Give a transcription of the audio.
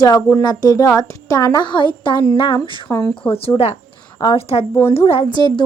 জগন্নাথের রথ টানা হয় তার নাম শঙ্খচূড়া। অর্থাৎ বন্ধুরা, যে